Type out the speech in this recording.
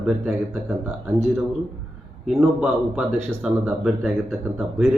ಅಭ್ಯರ್ಥಿ ಆಗಿರ್ತಕ್ಕಂಥ ಅಂಜಿರವರು, ಇನ್ನೊಬ್ಬ ಉಪಾಧ್ಯಕ್ಷ ಸ್ಥಾನದ ಅಭ್ಯರ್ಥಿ ಆಗಿರ್ತಕ್ಕಂಥ.